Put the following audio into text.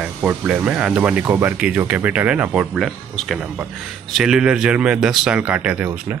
है port Blair में, अंडमान निकोबार की जो कैपिटल है ना पोर्ट ब्लेयर, उसके नाम पर। सेल्यूलर जेल में 10 साल काटे थे उसने।